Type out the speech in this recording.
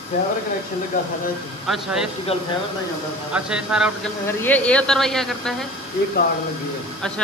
Fibre connection लगा सारा। अच्छा, ये ऑप्टिकल फाइबर का जाता सारा। अच्छा, ये सारा ऑप्टिकल फाइबर। ये उतर भाई क्या करता है? ये कार्ड लगी है। अच्छा।